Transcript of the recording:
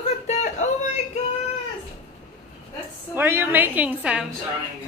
Look at that! Oh my gosh! That's so What are you nice. making, Sam?